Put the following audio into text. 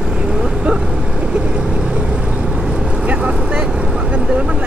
Yo. Enggak, maksudnya kok kendel men.